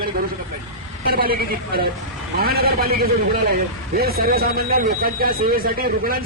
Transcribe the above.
करू शकत नाही. महानगरपालिकेची इमारत, महानगरपालिकेचे रुग्णालय हे सर्वसामान्य लोकांच्या सेवेसाठी, रुग्णांच्या.